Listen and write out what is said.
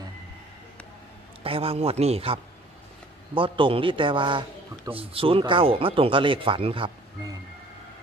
แต่ว่างวดนี้ครับ บ่ตรงที่ แต่ว่า ตรง 09 มาตรงกับเลขฝันครับ แม่น